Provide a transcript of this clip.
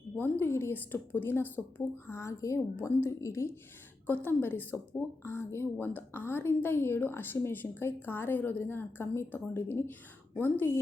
ಒಂದು ಹಿಡಿಯಷ್ಟು ಪುದೀನ ಸೊಪ್ಪು, ಹಾಗೆ ಒಂದು ಹಿಡಿ ಕೊತ್ತಂಬರಿ ಸೊಪ್ಪು, ಹಾಗೆ ಒಂದು 6ರಿಂದ 7 ಹಸಿಮೆಣ್ಸಿನ್ಕಾಯಿ. ಖಾರ ಇರೋದ್ರಿಂದ ನಾನು ಕಮ್ಮಿ ತೊಗೊಂಡಿದ್ದೀನಿ. ಒಂದು.